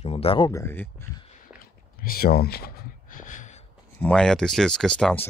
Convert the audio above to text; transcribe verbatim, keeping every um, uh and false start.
Ему дорога, и все. Моя исследовательская станция.